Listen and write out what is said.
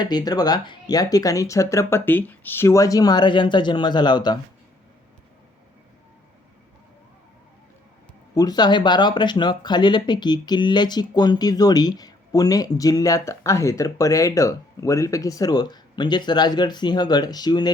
तर बघा या ठिकाणी छत्रपती शिवाजी महाराजांचा जन्म झाला होता. पुढचा आहे 12वा प्रश्न, खालीलपैकी किल्ल्याची कोणती जोडी पुणे जिल्ह्यात आहे? तर पर्याय ड वरीलपैकी सर्व, म्हणजेच राजगड, सिंहगड, शिवनेरी.